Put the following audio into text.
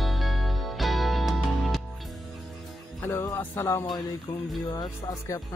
hello, আসসালামু আলাইকুম viewers, আজকে আপনার